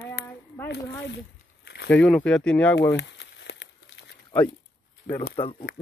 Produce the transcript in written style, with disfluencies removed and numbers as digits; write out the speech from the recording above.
Hay varios, hay. Aquí hay uno que ya tiene agua, ve. Ay, pero está.